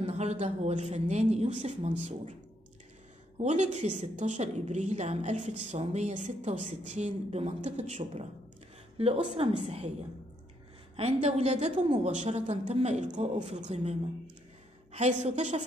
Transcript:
النهاردة هو الفنان يوسف منصور. ولد في 16 إبريل عام 1966 بمنطقة شبرا لأسرة مسيحية. عند ولادته مباشرة تم إلقائه في القمامة، حيث كشف.